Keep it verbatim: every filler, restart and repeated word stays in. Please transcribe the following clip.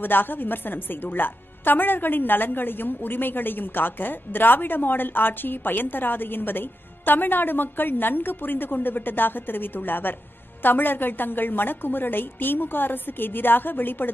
வருவதாக விமர்சனம் செய்துள்ளார். தமிழர்களின் நலன்களையும் உரிமைகளையும் காக்க திராவிட மாடல் ஆட்சி பயன் தராது என்பதை தமிழ்நாடு மக்கள் நன்கு புரிந்து கொண்டு விட்டதாக தெரிவித்துள்ள அவர், தமிழர்கள் தங்கள் மனக்குமுறலை திமுக அரசுக்கு எதிராக வெளிப்படுத்த.